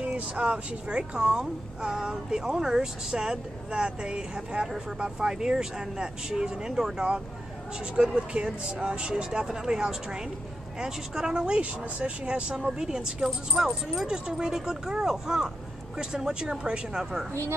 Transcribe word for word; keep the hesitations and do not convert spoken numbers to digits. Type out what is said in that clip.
She's, uh, she's very calm. Uh, the owners said that they have had her for about five years and that she's an indoor dog. She's good with kids. Uh, she is definitely house trained. And she's got on a leash, and it says she has some obedience skills as well. So you're just a really good girl, huh? Kristen, what's your impression of her? You know.